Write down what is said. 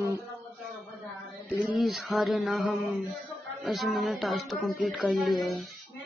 Please हारे ना हम। वैसे मैंने टास्क तो कंप्लीट कर लिया है।